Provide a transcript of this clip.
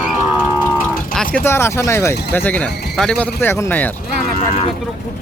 আজকে তো আর আশা নাই ভাই বেচা কিনা, পাটিপত্র তো এখন নাই আর। না না, পাটিপত্র খুব।